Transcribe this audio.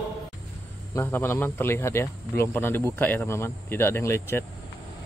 Nah teman-teman, terlihat ya, belum pernah dibuka ya teman-teman, tidak ada yang lecet.